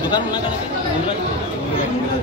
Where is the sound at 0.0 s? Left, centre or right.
Centre.